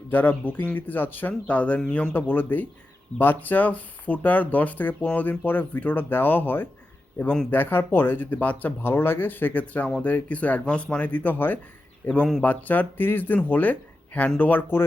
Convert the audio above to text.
যারা বুকিং দিতে চাচ্ছেন তাদের নিয়মটা বলে দেই। বাচ্চা ফোটার 10 থেকে 15 দিন পরে ভিডিওটা দেওয়া হয় এবং দেখার পরে যদি বাচ্চা ভালো লাগে সেক্ষেত্রে আমাদের কিছু অ্যাডভান্স মানি দিতে হয় এবং বাচ্চার 30 দিন হলে হ্যান্ড ওভার করে।